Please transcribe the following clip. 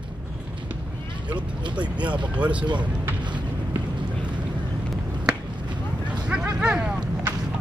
Yo timeaba para coger ese banco.